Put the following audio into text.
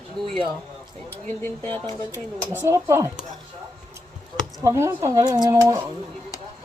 Luya. Yun din tinatanggal ko yung luya. Masarap pa. Huwag na tanggalin. Ano.